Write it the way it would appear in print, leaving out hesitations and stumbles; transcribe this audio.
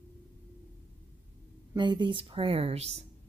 May these prayers